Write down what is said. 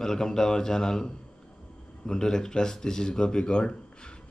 Welcome to our channel Guntur Express. This is Gopi Goud.